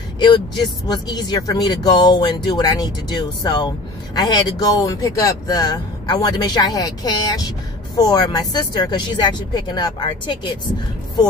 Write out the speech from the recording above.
It just was easier for me to go and do what I need to do. So I had to go and pick up I wanted to make sure I had cash for my sister because she's actually picking up our tickets for